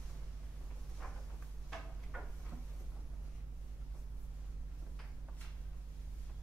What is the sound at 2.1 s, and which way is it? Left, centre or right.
Cupboard open or close, centre.